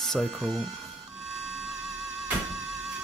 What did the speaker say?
So cool.